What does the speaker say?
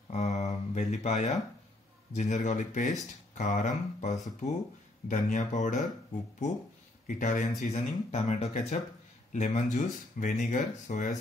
వెల్లిపాయ, ginger garlic paste, కారం, పసుపు, ధనియా పౌడర్, ఉప్పు, Italian seasoning, tomato ketchup, lemon juice, vinegar, soya.